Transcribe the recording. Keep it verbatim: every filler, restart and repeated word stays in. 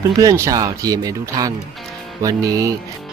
เพื่อนๆชาว ที เอ็ม เอ็น ทุกท่าน วันนี้